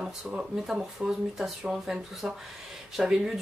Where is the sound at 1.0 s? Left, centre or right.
Centre.